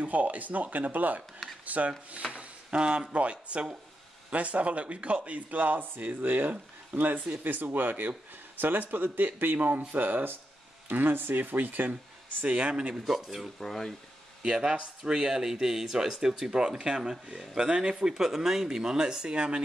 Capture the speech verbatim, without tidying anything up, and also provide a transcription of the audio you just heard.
Hot, it's not gonna blow. So, um, right, so let's have a look. We've got these glasses here, and let's see if this will work. It'll, so let's put the dip beam on first, and let's see if we can see how many we've got. Still bright. Yeah, that's three L E Ds. Right, it's still too bright on the camera. Yeah. But then if we put the main beam on, let's see how many.